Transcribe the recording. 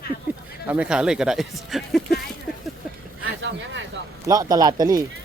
เอาไม่ขาเลยก็ได้ เลาะตลาดตะลี่